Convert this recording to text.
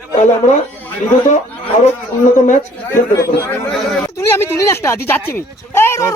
তাহলে আমরা বিগত আরো উন্নত ম্যাচ খেলতে পারবো। তুলি, আমি তুলি না একটা, দিয়ে যাচ্ছি আমি। এই।